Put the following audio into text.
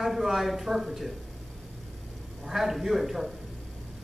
How do I interpret it? Or how do you interpret it?